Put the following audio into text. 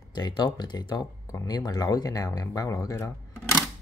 Chạy tốt là chạy tốt, còn nếu mà lỗi cái nào là em báo lỗi cái đó.